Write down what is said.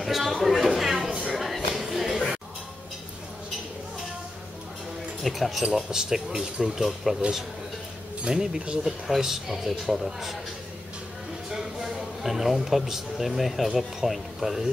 They catch a lot of stick, these Brewdog brothers, mainly because of the price of their products. In their own pubs, they may have a point, but it